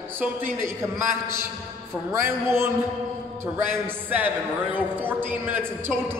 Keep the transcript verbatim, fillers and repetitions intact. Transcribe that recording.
Something that you can match from round one to round seven. We're gonna go fourteen minutes in total.